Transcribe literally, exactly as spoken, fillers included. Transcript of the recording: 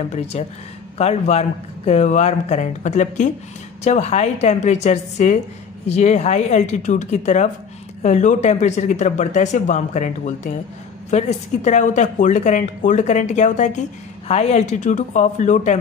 Temperature called warm warm current. मतलब कि जब हाई टेम्परेचर से ये हाई एल्टीट्यूड की तरफ लो टेम्परेचर की तरफ बढ़ता है, इसे वार्म करंट बोलते हैं। फिर इसकी तरह होता है cold current. Cold current क्या होता है कि high altitude of low.